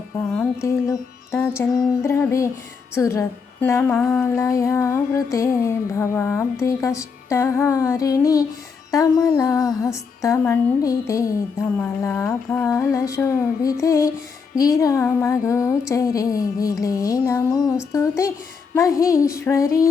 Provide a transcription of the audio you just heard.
కాంతిలుప్తచంద్రభే సురత్నమాలయావృతే భవాబ్ధికష్టహారిణి కమలాహస్తమండితే కమలాఫాలశోభితే గిరామగోచరే గిలే నమోస్తుతే మహేశ్వరి.